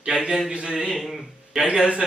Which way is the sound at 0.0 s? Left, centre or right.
Right.